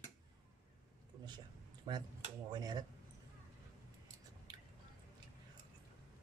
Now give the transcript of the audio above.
Ito na siya. Tikman natin kung okay na yan.